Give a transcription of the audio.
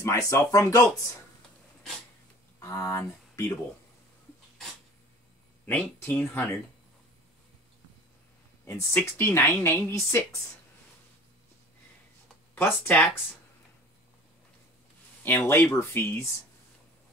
Myself from goats. Unbeatable. $1,969.96 plus tax and labor fees.